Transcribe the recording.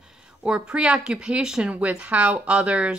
or preoccupation with how others